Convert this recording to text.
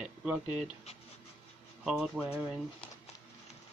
Rugged, hard wearing.